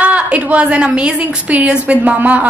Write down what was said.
It was an amazing experience with Mamaearth.